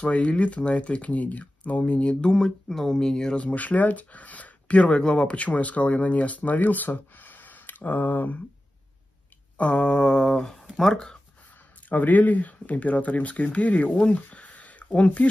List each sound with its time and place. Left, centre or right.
0.0 s speech: left
2.2 s speech: centre
3.3 s speech: left
9.6 s speech: left
11.9 s speech: left